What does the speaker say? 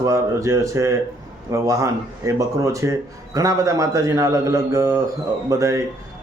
જે છે વાહન એ બકરો છે. ઘણા બધા માતાજીના અલગ અલગ બધાય.